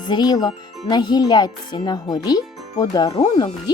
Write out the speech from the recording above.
Зріло на гілляці на горі подарунок.